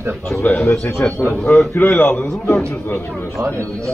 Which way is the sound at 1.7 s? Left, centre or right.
Left.